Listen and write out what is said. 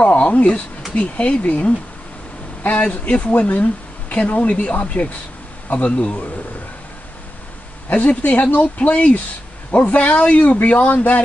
Wrong is behaving as if women can only be objects of allure, as if they have no place or value beyond that.